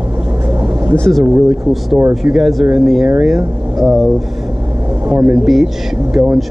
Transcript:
This is a really cool store. If you guys are in the area of Ormond Beach, go and